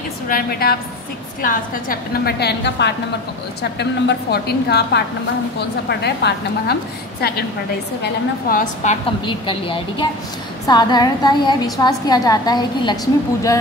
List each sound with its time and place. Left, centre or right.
0.3 s a woman's voice: left
8.5 s a woman's voice: left
9.2 s a woman's voice: left